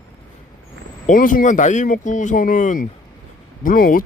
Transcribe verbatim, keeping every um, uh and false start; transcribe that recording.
어느 순간 나이 먹고서는 물론.